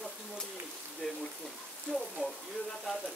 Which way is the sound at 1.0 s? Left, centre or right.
Centre.